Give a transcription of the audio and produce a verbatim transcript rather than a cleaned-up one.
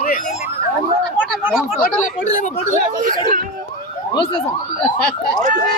నమస్తే సార్.